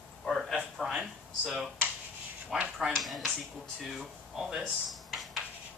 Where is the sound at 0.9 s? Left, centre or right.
Centre.